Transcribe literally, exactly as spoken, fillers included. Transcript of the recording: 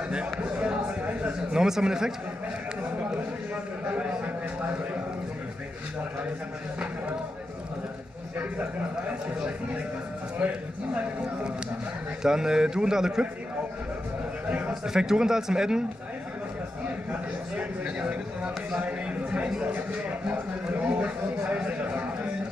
Nee. Normal Summon Effekt. Dann äh, Durendal Equip. Effekt Durendal zum Adden.